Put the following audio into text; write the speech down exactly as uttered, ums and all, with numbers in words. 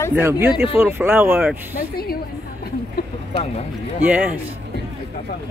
The beautiful flowers. Yes.